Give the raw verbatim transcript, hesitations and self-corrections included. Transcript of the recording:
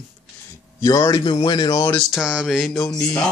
You already been winning all this time. Ain't no need.